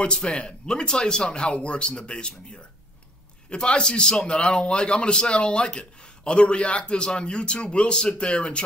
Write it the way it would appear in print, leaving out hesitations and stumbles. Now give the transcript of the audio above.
Fan. Let me tell you something how it works in the basement here. If I see something that I don't like, I'm going to say I don't like it. Other reactors on YouTube will sit there and try.